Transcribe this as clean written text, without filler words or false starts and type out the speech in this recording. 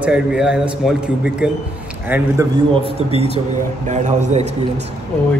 Outside we are in a small cubicle and with the view of the beach over here. Dad, how's the experience? Oh,